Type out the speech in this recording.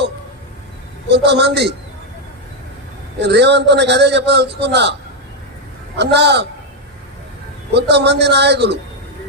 కొంతమంది, నేను రేవంత్ అన్నకు అదే చెప్పదలుచుకున్నా అన్నా, కొంతమంది నాయకులు.